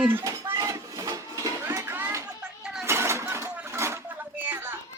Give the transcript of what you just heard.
लय काय.